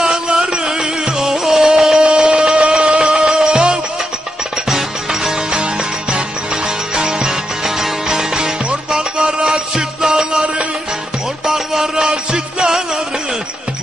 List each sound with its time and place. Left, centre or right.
0.0 s music: right
2.0 s a sound: right
3.3 s music: right
4.6 s music: centre
6.1 s music: right
7.6 s music: centre
11.4 s music: centre